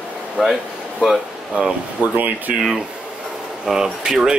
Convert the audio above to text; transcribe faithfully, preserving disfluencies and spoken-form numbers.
right? But um, we're going to uh, puree.